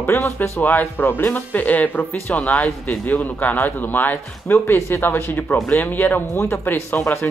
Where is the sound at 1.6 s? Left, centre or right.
Left.